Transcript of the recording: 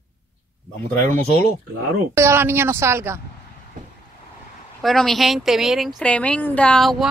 Vamos a traer uno solo. Claro. Cuidado, la niña no salga. Bueno, mi gente, miren, tremenda agua.